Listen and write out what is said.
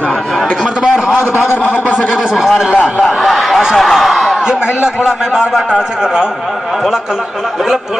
एक मर्तबा और हाथ उठाकर मोहब्बत से कहते सुभान अल्लाह, माशाअल्लाह। ये महल्ला थोड़ा मैं बार बार टार्चर कर रहा हूँ, थोड़ा मतलब थोड़ा।